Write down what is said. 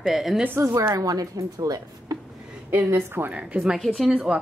And this was where I wanted him to live, in this corner, because my kitchen is